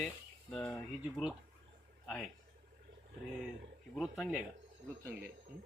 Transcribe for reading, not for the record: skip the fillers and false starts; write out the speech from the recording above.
ही जी growth आहे, तर ही growth चांगली आहे का? ग्रोथ चांगली आहे.